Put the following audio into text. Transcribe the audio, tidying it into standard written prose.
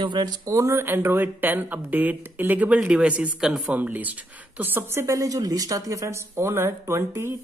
Friends, Honor Android 10 update eligible devices confirm list. तो सबसे पहले जो लिस्ट आती है फ्रेंड्स, ऑनर 20।